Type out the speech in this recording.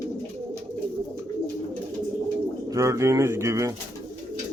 Gördüğünüz gibi.